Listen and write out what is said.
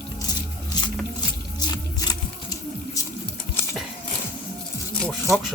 খুব শখ।